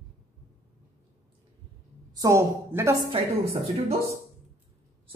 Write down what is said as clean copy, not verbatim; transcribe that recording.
So let us try to substitute those.